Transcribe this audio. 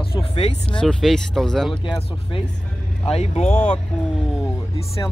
Surface, né? Surface, tá usando. Coloquei a Surface. Aí bloco e